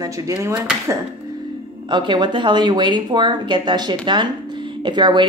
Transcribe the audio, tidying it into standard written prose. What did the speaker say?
That you're dealing with. Okay, what the hell are you waiting for? Get that shit done. If you are waiting